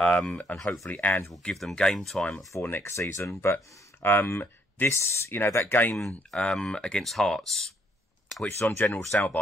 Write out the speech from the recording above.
And hopefully Ange will give them game time for next season. But this, you know, that game against Hearts, which is on general sale-by.